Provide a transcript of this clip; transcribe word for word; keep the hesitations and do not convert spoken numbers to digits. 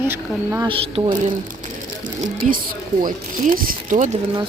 Знижка на штолін біскотті сто дев'яносто.